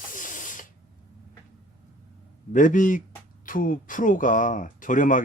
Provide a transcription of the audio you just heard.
매빅 2 프로가 저렴하게.